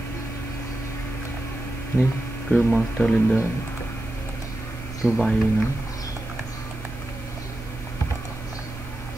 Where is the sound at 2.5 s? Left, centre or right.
Centre.